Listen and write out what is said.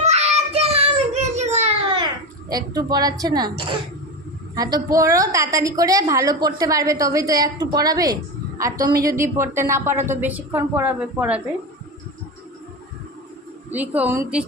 একটু পড়াচ্ছে না? হ্যাঁ, তো পড়ো তাড়াতাড়ি করে, ভালো পড়তে পারবে তবেই তো একটু পড়াবে। আর তুমি যদি পড়তে না পারো তো বেশিক্ষণ পড়াবে। লিখো 29।